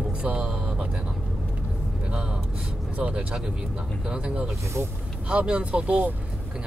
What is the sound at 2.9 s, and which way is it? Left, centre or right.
Speech, right.